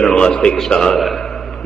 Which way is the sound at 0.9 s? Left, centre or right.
Centre.